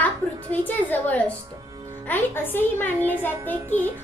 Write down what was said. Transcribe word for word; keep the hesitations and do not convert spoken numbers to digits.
हा पृथ्वीच्या जवळ असतो आणि असेही मानले जाते की.